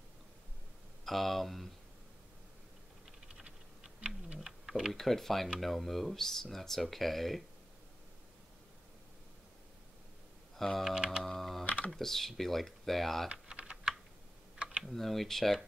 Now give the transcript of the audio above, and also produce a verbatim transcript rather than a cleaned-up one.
Um, but we could find no moves, and that's okay. Uh, I think this should be like that. And then we check.